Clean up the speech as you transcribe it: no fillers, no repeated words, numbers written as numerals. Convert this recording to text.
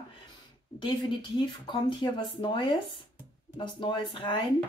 Definitiv kommt hier was Neues rein.